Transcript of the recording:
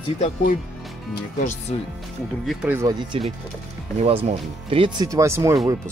Такой, мне кажется, у других производителей невозможно. 38-й выпуск.